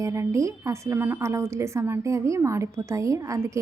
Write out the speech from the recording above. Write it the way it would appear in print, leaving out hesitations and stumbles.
అసలు మనం అలా వదిలేసామంటే అవి మాడిపోతాయి. అందుకే.